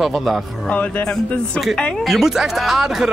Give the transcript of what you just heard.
Van vandaag. Oh damn, dat is zo eng. Je moet echt aardiger.